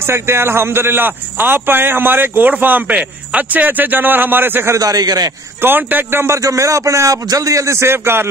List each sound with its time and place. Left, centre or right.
0.0 s speech: right
4.7 s speech: right
5.6 s speech: right
6.4 s a man's voice: right